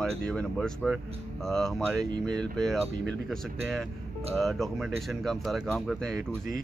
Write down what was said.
हमारे दिए हुए नंबर्स पर, हमारे ईमेल पे आप ईमेल भी कर सकते हैं। डॉक्यूमेंटेशन का हम सारा काम करते हैं A to Z।